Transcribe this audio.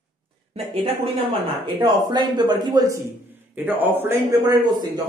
না, এটা 20 নাম্বার না, এটা অফলাইন পেপার। কি বলছি, এটা অফলাইন পেপারের কোশ্চেন।